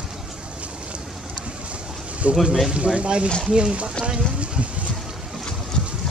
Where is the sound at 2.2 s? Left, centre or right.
Right.